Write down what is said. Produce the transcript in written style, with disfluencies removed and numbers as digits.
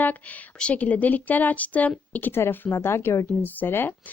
Bu şekilde delikler açtım. İki tarafına da gördüğünüz üzere.